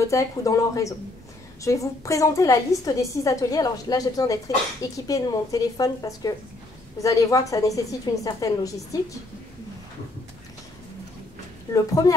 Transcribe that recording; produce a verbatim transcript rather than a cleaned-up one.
Bibliothèque ou dans leur réseau. Je vais vous présenter la liste des six ateliers. Alors là, j'ai besoin d'être équipée de mon téléphone parce que vous allez voir que ça nécessite une certaine logistique. Le premier